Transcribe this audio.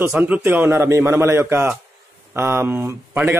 సంతృప్తిగా ఉన్నారా మీ మనమల యొక్క పండుగ?